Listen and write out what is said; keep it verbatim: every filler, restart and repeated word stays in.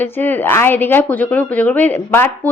আয় এদিকে আয়, পুজো করবে পুজো করবে, বাট।